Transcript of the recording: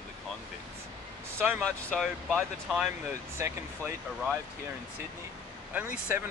The convicts. So much so, by the time the Second Fleet arrived here in Sydney, only 7.